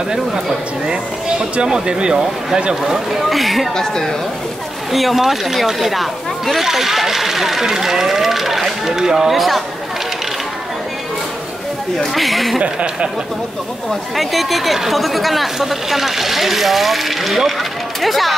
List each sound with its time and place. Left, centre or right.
1.4 s speech: centre
2.7 s speech: centre
3.7 s speech: centre
4.9 s speech: centre
12.0 s speech: centre
12.5 s speech: right
13.8 s speech: centre